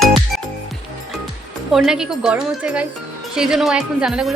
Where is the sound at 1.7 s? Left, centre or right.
Centre.